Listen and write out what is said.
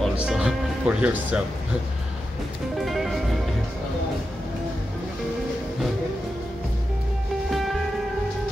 Also for yourself.